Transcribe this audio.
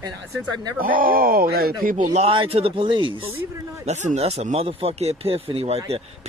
And since I've never met you, like people lie to the police. Believe it or not, that's a motherfucking epiphany right there.